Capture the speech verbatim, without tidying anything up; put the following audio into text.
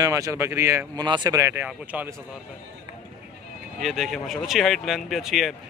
माशाल्लाह बकरी है, मुनासिब रेट है आपको चालीस हज़ार रुपये। ये देखें माशाल्लाह अच्छी हाइट लेंथ भी अच्छी है।